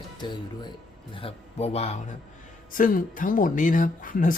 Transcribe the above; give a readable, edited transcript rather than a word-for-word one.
เจออยู่ด้วยนะครับวาวๆนะครับ ซึ่งทั้งหมดนี้นะครับคุณ